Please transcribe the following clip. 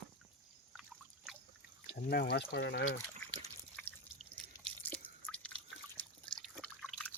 ಚೆನ್ನಾಗಿ ವಾಶ್ ಮಾಡೋಣ.